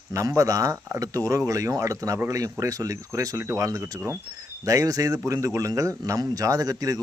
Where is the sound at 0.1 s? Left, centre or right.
Right.